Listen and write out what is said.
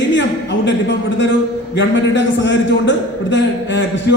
Premium outlet ഇപ്പം ഇവിടുത്തെ ഒരു ഗവൺമെന്റിന്റെ ഒക്കെ സഹകരിച്ചുകൊണ്ട് ഇവിടുത്തെ കൃഷി.